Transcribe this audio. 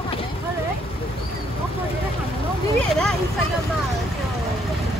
तिमी हेर इन्स्टाग्राममा त्यो।